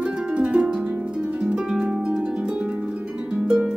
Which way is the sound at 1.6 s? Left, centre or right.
Centre.